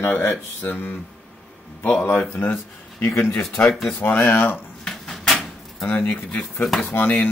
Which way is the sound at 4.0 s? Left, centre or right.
Left.